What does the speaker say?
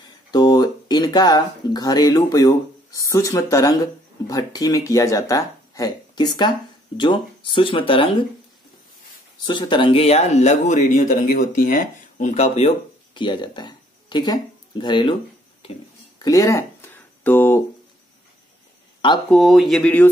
तो इनका घरेलू उपयोग सूक्ष्म तरंग भट्टी में किया जाता है। किसका? जो सूक्ष्म तरंगे या लघु रेडियो तरंगे होती हैं उनका उपयोग किया जाता है। ठीक है, घरेलू भट्टी में। क्लियर है? तो आपको ये वीडियो।